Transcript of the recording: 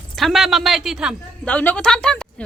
थांबा मम्मा येते, थांब, जाऊ नको, थांब थांब.